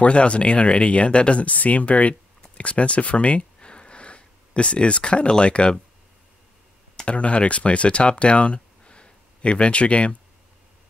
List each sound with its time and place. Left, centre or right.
0.0 s speech: left
7.1 s speech: left